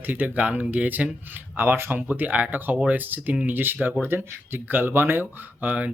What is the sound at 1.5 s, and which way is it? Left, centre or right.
Speech, right.